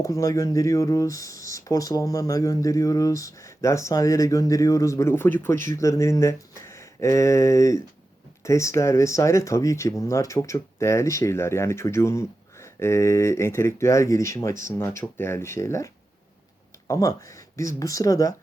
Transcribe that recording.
Okuluna gönderiyoruz, spor salonlarına gönderiyoruz, dershanelere gönderiyoruz. Böyle ufacık ufacık çocukların elinde testler vesaire, tabii ki bunlar çok çok değerli şeyler. Yani çocuğun entelektüel gelişimi açısından çok değerli şeyler. Ama biz bu sırada